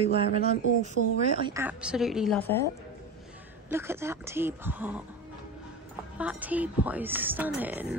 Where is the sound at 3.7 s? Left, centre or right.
Centre.